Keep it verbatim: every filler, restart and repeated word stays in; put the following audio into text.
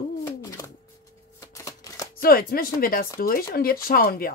So, jetzt mischen wir das durch und jetzt schauen wir.